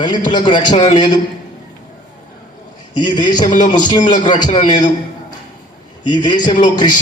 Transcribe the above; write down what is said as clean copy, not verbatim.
దళితులకు రక్షణ లేదు, ఈ దేశంలో ముస్లింలకు రక్షణ లేదు, ఈ దేశంలో.